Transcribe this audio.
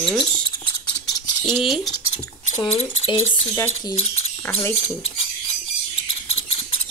E com esse daqui, Arlequim.